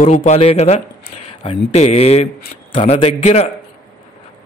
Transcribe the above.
రూపాలే కదా. అంటే తన దగ్గర